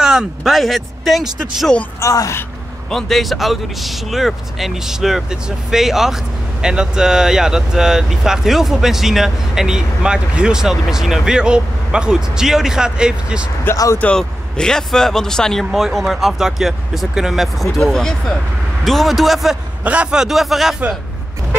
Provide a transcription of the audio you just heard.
Aan bij het tankstation. Ah, want deze auto die slurpt en die slurpt. Dit is een V8 en die vraagt heel veel benzine en die maakt ook heel snel de benzine weer op. Maar goed, Gio die gaat eventjes de auto reffen, want we staan hier mooi onder een afdakje, dus dan kunnen we hem even goed horen. Doe even reffen, doe even reffen.